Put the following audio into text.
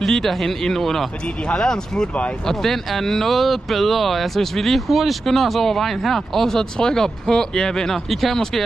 Lige derhen indenunder. Fordi de har lavet en smutvej. Og den er noget bedre. Altså hvis vi lige hurtigt skynder os over vejen her, og så trykker på. Ja venner, I kan måske.